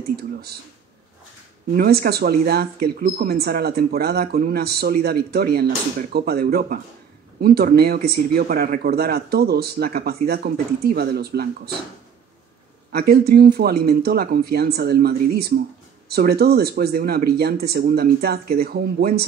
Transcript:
Títulos. No es casualidad que el club comenzara la temporada con una sólida victoria en la Supercopa de Europa, un torneo que sirvió para recordar a todos la capacidad competitiva de los blancos. Aquel triunfo alimentó la confianza del madridismo, sobre todo después de una brillante segunda mitad que dejó un buen